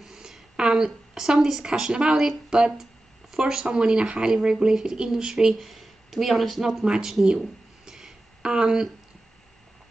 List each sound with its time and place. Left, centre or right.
0.0 s a sound: centre
0.6 s a woman's voice: centre
0.8 s speech: centre
2.8 s a sound: centre
3.7 s speech: centre
5.3 s speech: centre
6.8 s speech: centre
7.2 s a sound: centre
8.4 s speech: centre